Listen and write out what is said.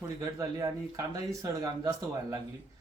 थोडी घट झाली आणि कांदाही सडगाम जास्त व्हायला लागली.